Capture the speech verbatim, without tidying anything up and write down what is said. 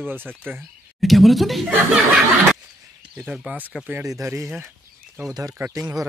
बोल सकते हैं। क्या बोला तूने? इधर बांस का पेड़ इधर ही है, तो उधर कटिंग हो रहा।